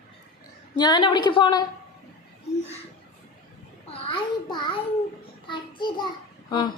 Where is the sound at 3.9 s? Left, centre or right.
Left.